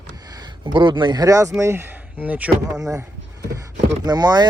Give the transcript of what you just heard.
Брудний, грязний, нічого тут немає.